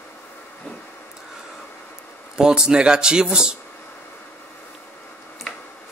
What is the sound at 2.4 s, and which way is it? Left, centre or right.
Speech, centre.